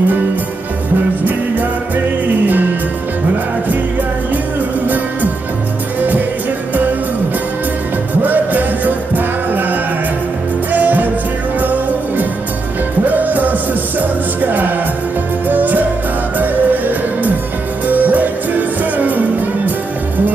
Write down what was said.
'Cause he got me like he got you. Cajun moon, where does your power lie? As you roam across the sun sky, take my bed way too soon.